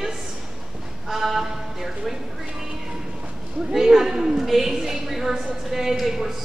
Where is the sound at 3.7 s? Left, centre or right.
Centre.